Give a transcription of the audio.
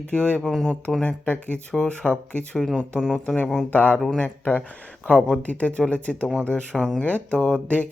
Video এবং নতুন একটা কিছু, সব কিছুই নতুন নতুন এবং দারুণ একটা খবর দিতে চলেছি তোমাদের সঙ্গে। তো।